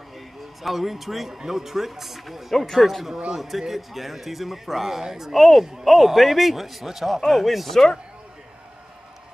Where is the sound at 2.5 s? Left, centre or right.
Centre.